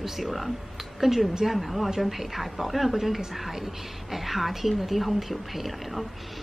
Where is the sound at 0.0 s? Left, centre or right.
Centre.